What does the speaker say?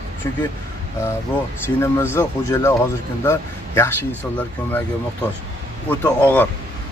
Chunki bu singlimizni xo'jalar hozirgi kunda yaxshi insonlar ko'magiga muhtoj. O'ta og'ir.